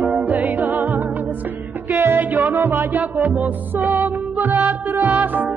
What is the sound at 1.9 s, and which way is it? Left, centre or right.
Music, right.